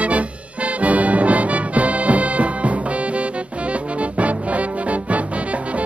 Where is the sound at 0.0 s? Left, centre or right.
Right.